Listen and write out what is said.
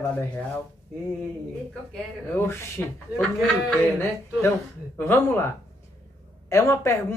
É real. E eu quero. Oxi, todo mundo quer, né? Então, vamos lá. É uma pergunta.